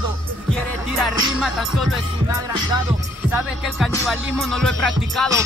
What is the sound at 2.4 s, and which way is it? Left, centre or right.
Music, centre.